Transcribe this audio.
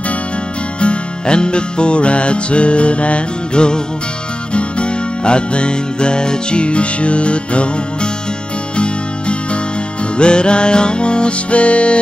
And before I turn and go, I think that you should know that I almost fell.